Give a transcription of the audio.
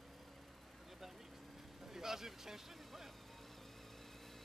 Nie BMX. I waży cięższe niż moja.